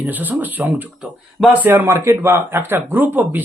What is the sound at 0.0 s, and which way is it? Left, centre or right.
Speech, right.